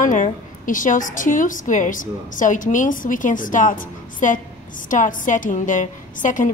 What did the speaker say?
It shows two squares, so it means we can start setting the second.